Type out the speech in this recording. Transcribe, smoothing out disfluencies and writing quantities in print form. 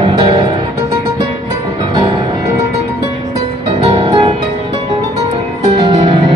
(no speech)